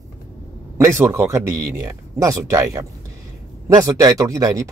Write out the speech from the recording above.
ในส่วนของคดีเนี่ยน่าสนใจครับ น่าสนใจตรงที่นายนิ